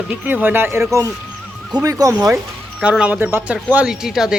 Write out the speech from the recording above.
বিক্রি হয় না এরকম খুবই কম হয়, কারণ আমাদের বাচ্চার কোয়ালিটিটা।